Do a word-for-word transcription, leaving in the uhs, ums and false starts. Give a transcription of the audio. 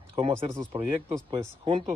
Cómo hacer sus proyectos, pues juntos.